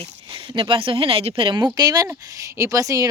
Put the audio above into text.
ને પાછો હે ને આજુ ફેરે મૂકાવ્યા ને એ પછી.